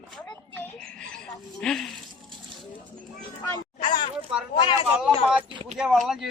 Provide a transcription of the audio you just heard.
വള്ളം മാറ്റി പുതിയ വള്ളം.